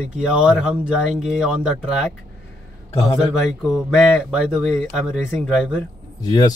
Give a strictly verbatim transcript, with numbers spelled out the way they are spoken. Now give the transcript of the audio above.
किया और हम जाएंगे on the track. Afzal भाई को, मैं by the way I am racing driver. Yes.